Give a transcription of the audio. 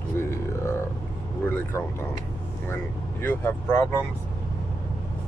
We really count on. When you have problems,